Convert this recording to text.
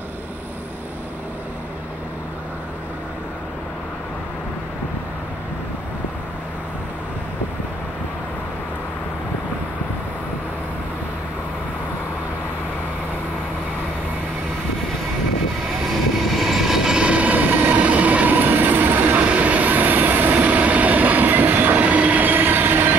(no speech)